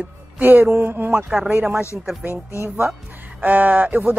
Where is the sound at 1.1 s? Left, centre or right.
Centre.